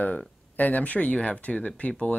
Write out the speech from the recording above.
and I'm sure you have too, that people